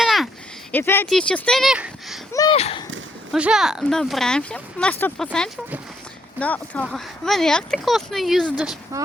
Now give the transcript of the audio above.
І в п'ятій частині ми вже доберемося на 100% до того. Ваня, як ти класно їздиш?